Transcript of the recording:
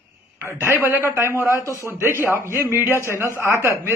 2:30 बजे का टाइम हो रहा है, तो देखिए आप, ये मीडिया चैनल्स आकर मेरे।